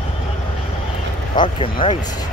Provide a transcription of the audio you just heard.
Fucking race.